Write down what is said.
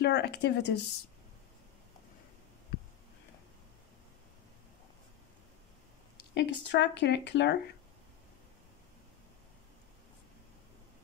Activities. Extracurricular.